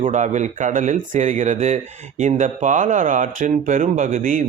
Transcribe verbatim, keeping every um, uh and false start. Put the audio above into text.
வளைகுடாவில் கடலில் சேர்கிறது. இந்த பாலாறு ஆற்றின் பெரும்பகுதி.